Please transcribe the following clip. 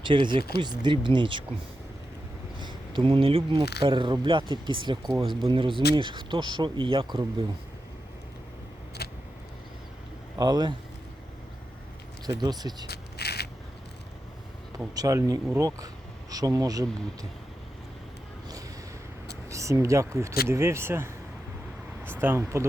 Через якусь дрібничку. Тому не любимо переробляти після когось, бо не розумієш, хто що і як робив. Але це досить повчальний урок, що може бути. Всім дякую, хто дивився. Ставимо вподобайки.